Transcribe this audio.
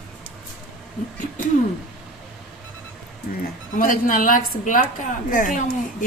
Ναι. Άμα δεν την αλλάξει την πλάκα, κούκλα μου.